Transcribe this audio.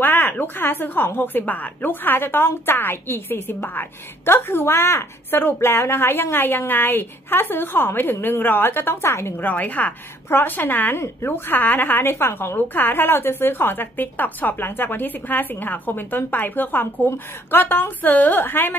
ว่าลูกค้าซื้อของ 60 บาท ลูกค้าจะต้องจ่ายอีก 40 บาท ก็คือว่าสรุปแล้วนะคะ ยังไงยังไง ถ้าซื้อของไปถึง 100 ก็ต้องจ่าย 100 ค่ะ เพราะฉะนั้นลูกค้านะคะ ในฝั่งของลูกค้าถ้าเราจะซื้อของจาก TikTok Shop หลังจากวันที่ 15 สิงหาคมเป็นต้นไปเพื่อความคุ้ม ก็ต้องซื้อให้มัน